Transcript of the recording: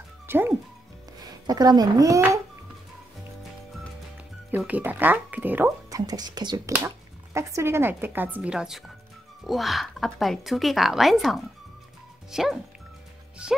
준! 자, 그러면은 여기다가 그대로 장착시켜 줄게요. 딱 소리가 날 때까지 밀어주고. 우와, 앞발 두 개가 완성! 슝! 슝!